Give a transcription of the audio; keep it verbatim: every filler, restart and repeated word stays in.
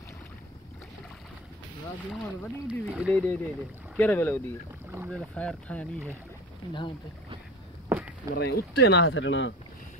इडे इडे इडे इडे केरे वेले उदी। फायर था नहीं है यहाँ पे। मरे उत्ते ना सटना।